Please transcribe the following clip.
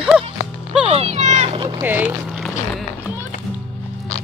Okej.